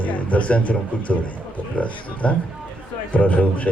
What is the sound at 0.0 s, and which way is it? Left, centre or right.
Speech, left.